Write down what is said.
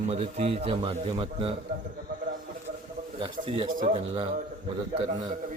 मदतीच्या माध्यमातून जास्तीत जास्त त्यांना मदत करणं.